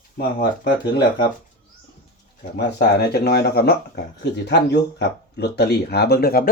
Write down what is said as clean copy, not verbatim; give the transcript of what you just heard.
มาฮอดมาถึงแล้วครับ ครับมาสายในจักหน่อยเนาะครับเนาะก็คือสิทันอยู่ครับลอตเตอรี่หาเบิ่งเด้อครับ